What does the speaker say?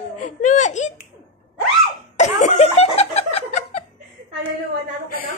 Noah, eat! Ano, Luwa, ano ka na?